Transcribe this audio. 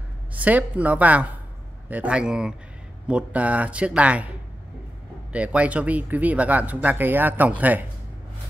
Xếp nó vào để thành một chiếc đài để quay cho quý vị và các bạn chúng ta cái tổng thể.